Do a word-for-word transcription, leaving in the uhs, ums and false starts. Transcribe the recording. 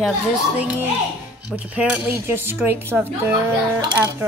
We have this thingy, which apparently just scrapes off dirt after.